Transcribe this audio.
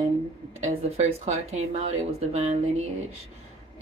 And as the first card came out, it was Divine Lineage.